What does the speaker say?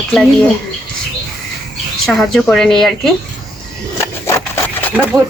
লাগিয়ে সাহায্য করে নেই আর কি।